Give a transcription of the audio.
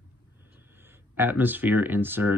Atmosphere insert.